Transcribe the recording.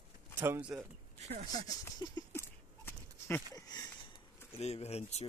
Thumbs up. अरे बहन।